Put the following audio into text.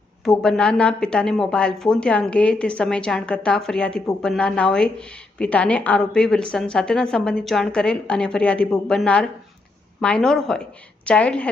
ભોગ બનનારના પિતાને મોબાઈલ ફોનથી આ અંગે તે સમયે જાણ કરતા ફરિયાદી ભોગ બનનારનાઓએ પિતાને આરોપી વિલ્સન સાથેના સંબંધની જાણ કરેલ અને ફરિયાદી ભોગ બનનાર માઇનોર હોય ચાઇલ્ડ.